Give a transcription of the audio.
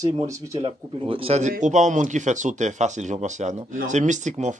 Se mond espirityèl la ap koupe nou. Sa di, ou pa yon moun ki fèt sou tè fasil jan w panse a non. Se mistikman.